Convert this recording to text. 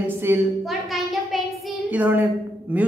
Pencil? What kind of pencil? কি ধরনের?